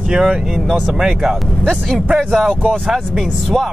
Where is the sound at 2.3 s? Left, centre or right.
Centre.